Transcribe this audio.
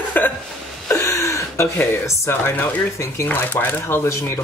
Okay, so I know what you're thinking, like, why the hell did you need a